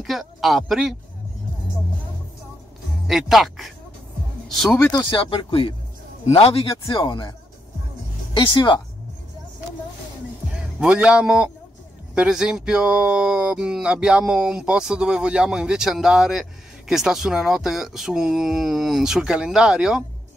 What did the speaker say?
Apri e tac, subito si apre qui, navigazione, e si va. Vogliamo, per esempio, abbiamo un posto dove vogliamo invece andare che sta su una nota sul calendario.